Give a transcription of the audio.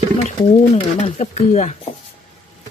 มาถูเนื้อมันกับเกลือ